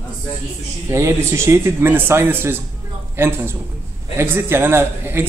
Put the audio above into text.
فهي dissociated من ال sinus rhythm. Entrance block. Exit يعني أنا.